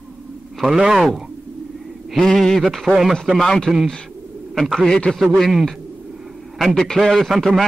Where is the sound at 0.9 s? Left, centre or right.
Centre.